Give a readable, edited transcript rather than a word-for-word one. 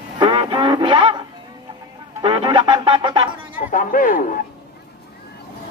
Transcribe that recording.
7 ya. 784 Kota Sambo.